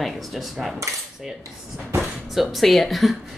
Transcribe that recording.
I think it's just got see it. So see it.